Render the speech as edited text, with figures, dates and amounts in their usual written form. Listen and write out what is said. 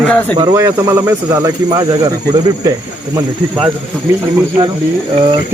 परवा याचा मला मेसेज आला की माझ्या घरापुढे बिबट्या आहे. तर म्हणलं ठीक आहे. मी इमिजिएटली.